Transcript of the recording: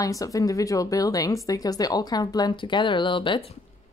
Of individual buildings, because they all kind of blend together a little bit.